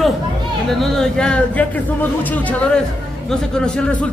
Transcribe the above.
Donde no, ya que somos muchos luchadores, no se conoció el resultado.